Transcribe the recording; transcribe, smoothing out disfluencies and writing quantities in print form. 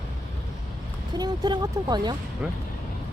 트램 같은 거 아니야? 그래?